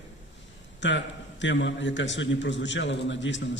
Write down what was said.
Та тема, яка сьогодні прозвучала, вона дійсно на